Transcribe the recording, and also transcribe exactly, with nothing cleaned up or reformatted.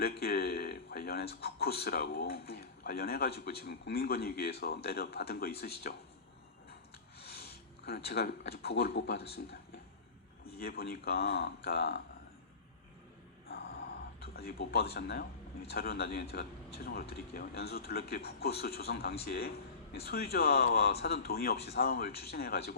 둘레길 관련해서 국코스라고 예. 관련해가지고 지금 국민권익위에서 내려받은 거 있으시죠? 그건 제가 아직 보고를 못 받았습니다. 예. 이게 보니까 그러니까 아, 도- 아직 못 받으셨나요? 이 자료는 나중에 제가 최종으로 드릴게요. 연수 둘레길 국코스 조성 당시에 소유자와 사전 동의 없이 사업을 추진해가지고.